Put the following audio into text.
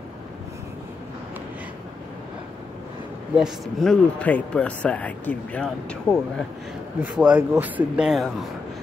That's the newspaper side. I give y'all a tour before I go sit down.